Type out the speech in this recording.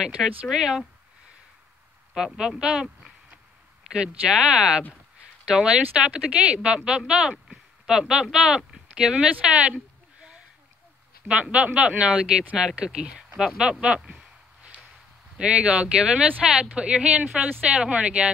Point towards the rail. Bump, bump, bump. Good job. Don't let him stop at the gate. Bump, bump, bump. Bump, bump, bump. Give him his head. Bump, bump, bump. No, the gate's not a cookie. Bump, bump, bump. There you go. Give him his head. Put your hand in front of the saddle horn again.